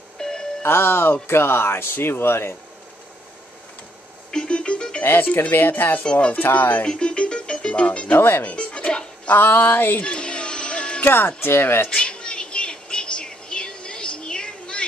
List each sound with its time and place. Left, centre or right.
0.2 s music: centre
0.6 s speech: left
4.3 s music: left
5.0 s speech: left
6.1 s speech: left
6.4 s speech: left
6.8 s music: left
8.2 s speech: left
8.5 s music: left
9.3 s speech: left
10.0 s a sound: left
11.1 s speech: left
11.9 s a sound: centre